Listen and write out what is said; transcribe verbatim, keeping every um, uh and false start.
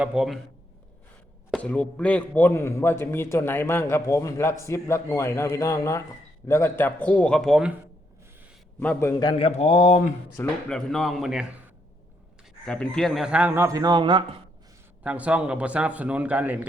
ครับผม สรุปเลขบนว่าจะมีตัวไหนมั่งครับผมลักซิบลักหน่วยนะพี่น้องเนาะแล้วก็จับคู่ครับผม มาเบิ่งกันครับผม สรุปแล้วพี่น้องมื้อเนี่ย ก็เป็นเพียงแนวทางเนาะพี่น้องเนาะ ทางช่องกับบสนับสนุนการเล่น